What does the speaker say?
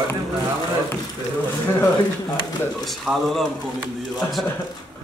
حلالم کنین دیگه بچه.